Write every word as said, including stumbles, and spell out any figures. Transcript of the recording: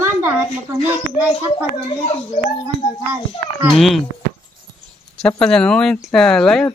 માંદા એટલે પણ મેં કીધું લાય સફરજન લેતી જઈએ, એ હંધાય સારું. હમ સફરજન હું એટલે લાવ્યો.